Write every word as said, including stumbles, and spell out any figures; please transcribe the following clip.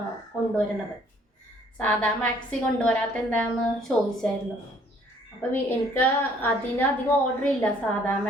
കൊണ്ടുവരുന്നത്. സാധാ മാക്സി കൊണ്ടുവരാത്ത എന്താണെന്ന് ചോദിച്ചായിരുന്നു. അപ്പോൾ എനിക്ക് അതിനധികം ഓർഡർ ഇല്ല സാധാ.